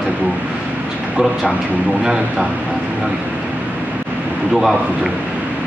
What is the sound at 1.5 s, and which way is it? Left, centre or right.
A man's voice, right.